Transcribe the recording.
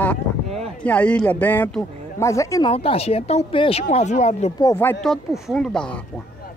Água. Tinha ilha dentro, mas aí não tá cheio. Então o peixe com a zoada do povo vai todo pro fundo da água.